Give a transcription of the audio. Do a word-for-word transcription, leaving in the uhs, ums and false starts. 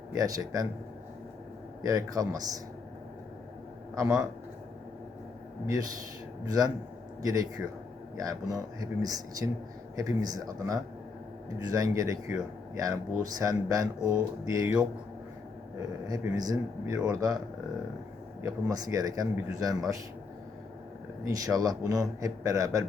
Gerçekten gerek kalmaz. Ama bir düzen gerekiyor. Yani bunu hepimiz için, hepimiz adına bir düzen gerekiyor. Yani bu sen, ben, o diye yok. Hepimizin bir orada yapılması gereken bir düzen var. İnşallah bunu hep beraber.